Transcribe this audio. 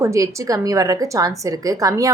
கொஞ்சம் எச்சு கம்மி வர்றதுக்கு சான்ஸ் இருக்குது. கம்மியாக.